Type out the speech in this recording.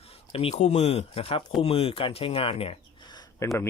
จะมีคู่มือนะครับ คู่มือการใช้งานเนี่ย เป็นแบบนี้